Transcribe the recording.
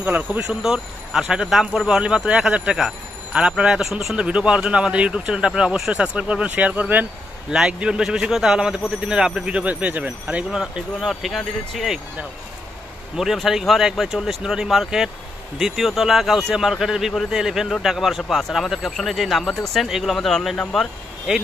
Colour খুবই সুন্দর। আর শাড়িটার দাম পড়বে অনলি মাত্র 1000 টাকা। আর আপনারা এত সুন্দর সুন্দর ভিডিও পাওয়ার জন্য আমাদের ইউটিউব চ্যানেলটা আপনারা অবশ্যই সাবস্ক্রাইব করবেন, শেয়ার করবেন, লাইক দিবেন বেশি বেশি করে, তাহলে আমাদের প্রতিদিনের আপডেট ভিডিও পেয়ে যাবেন। আর এগুলো নেওয়ার ঠিকানা দিয়ে দিচ্ছি, এই দেখো মরিয়ম শাড়ি ঘর, 1/40 নুরানি মার্কেট, দ্বিতীয় তলা, গাউসিয়া মার্কেটের বিপরীতে, এলিফেন্ট রোড, ঢাকা 1205। আর আমাদের ক্যাপশনে যে নাম্বার দেখছেন এগুলো আমাদের অনলাইন নাম্বার। এই।